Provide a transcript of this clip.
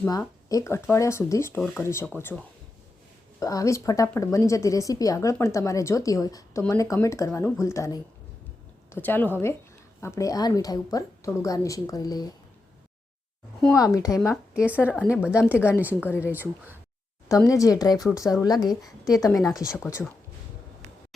માં એક અઠવાડિયા સુધી સ્ટોર કરી શકો છો. આવી જ ફટાફટ બની જતી રેસીપી આગળ પણ તમારે જોતી હોય તો મને કમેન્ટ કરવાનું ભૂલતા નહીં. તો ચાલો, હવે આપણે આ મીઠાઈ ઉપર થોડું ગાર્નિશિંગ કરી લઈએ. હું આ મીઠાઈમાં કેસર અને બદામથી ગાર્નિશિંગ કરી રહી છું. તમને જે ડ્રાયફ્રૂટ સારું લાગે તે તમે નાખી શકો છો.